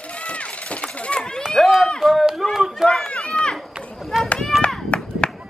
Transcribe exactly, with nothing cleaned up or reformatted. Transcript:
¡Esto es lucha!